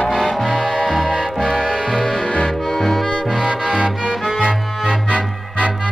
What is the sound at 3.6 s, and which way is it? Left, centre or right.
Music, right.